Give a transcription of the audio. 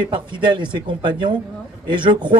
Par Fidel et ses compagnons, et je crois.